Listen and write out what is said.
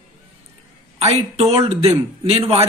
I told them, నేను వారి.